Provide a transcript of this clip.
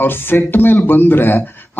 ಅವ್ರ ಸೆಟ್ ಮೇಲೆ ಬಂದರೆ.